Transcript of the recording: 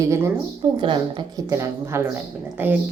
গেলে না রান্নাটা খেতে ভালো লাগবে না, তাই আর কি।